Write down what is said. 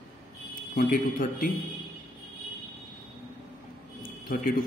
20 to 30, 30 to